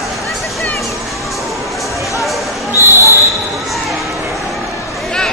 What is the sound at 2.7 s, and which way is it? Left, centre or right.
Basketball bounce, right.